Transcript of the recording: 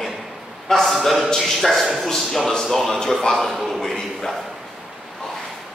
那使得你继续再重复使用的时候呢，就会发生很多的微粒污染。